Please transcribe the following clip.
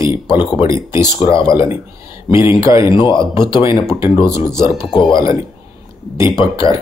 పలుకుబడి తీసుకురావాలని, మీరు ఇంకా ఎన్నో అద్భుతమైన పుట్టినరోజులు జరుపుకోవాలని దీపక్ గారి.